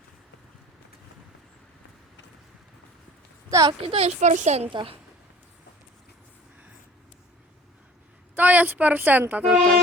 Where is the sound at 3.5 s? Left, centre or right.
Right.